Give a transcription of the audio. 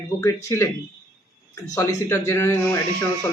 Advocate ছিলেন, solicitor general এবং additional.